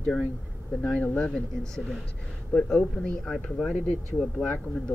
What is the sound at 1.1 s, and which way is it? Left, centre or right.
Speech, centre.